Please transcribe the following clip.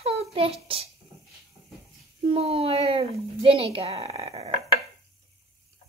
Little bit more vinegar.